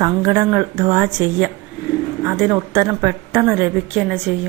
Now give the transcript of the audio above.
സങ്കടങ്ങൾ ദുആ ചെയ്യുക, അതിനുത്തരം പെട്ടെന്ന് ലഭിക്കുക തന്നെ ചെയ്യും.